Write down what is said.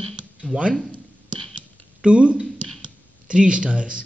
1, 2, 3 stars.